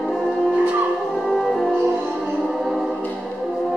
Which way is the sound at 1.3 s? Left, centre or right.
Centre.